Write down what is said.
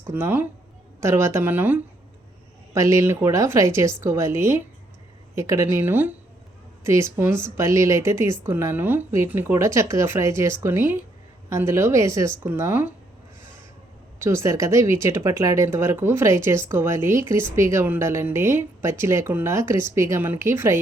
చేసుకుందాం. తర్వాత మనం పల్లీలను కూడా ఫ్రై చేసుకోవాలి. ఇక్కడ నేను 3 స్పూన్స్ పల్లీలు అయితే తీసుకున్నాను. వీటిని కూడా చక్కగా ఫ్రై చేసుకుని అందులో వేసేసుకుందాం. చూసారు కదా, ఇవి చిటపట్లాడేంత వరకు ఫ్రై చేసుకోవాలి. క్రిస్పీగా ఉండాలండి, పచ్చి లేకుండా క్రిస్పీగా మనకి ఫ్రై.